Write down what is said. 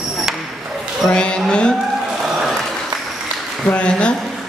Brand new. Brand new.